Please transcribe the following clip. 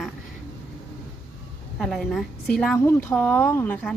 อะไรนะศิลาหุ้มทองนะคะ